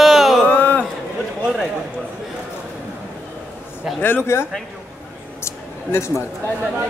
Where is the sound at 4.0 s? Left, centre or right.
Left.